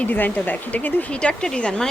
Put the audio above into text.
ডিজাইনটা দেখ, এটা কিন্তু হিট একটা ডিজাইন, মানে।